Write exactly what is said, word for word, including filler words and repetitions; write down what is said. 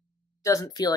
Doesn't feel like